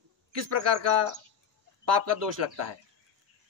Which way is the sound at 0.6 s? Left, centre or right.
Right.